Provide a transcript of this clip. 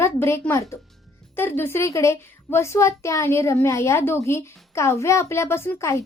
Break मारतो. तर दुसरीकडे वसुआत्या आणि रम्या या दोघी काव्या आपल्यापासून काही.